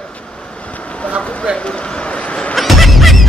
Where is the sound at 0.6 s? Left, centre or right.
Left.